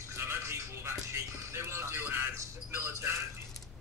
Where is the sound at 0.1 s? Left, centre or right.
Right.